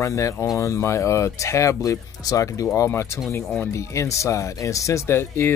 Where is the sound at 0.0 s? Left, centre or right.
Left.